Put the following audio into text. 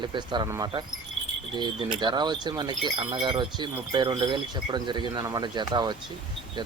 కలిపిస్తారనమాట. దీని ధర వచ్చి మనకి అన్నగారు వచ్చి 32,000 చెప్పడం జరిగింది అనమాట. జత వచ్చి.